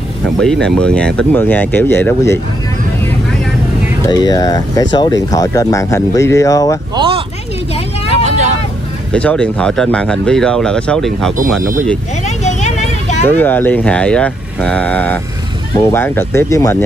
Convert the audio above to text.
Bí này 10.000 tính 10.000 kiểu vậy đó quý vị. Thì cái số điện thoại trên màn hình video á, cái số điện thoại trên màn hình video là cái số điện thoại của mình đó quý vị. Cứ liên hệ đó, mua bán trực tiếp với mình.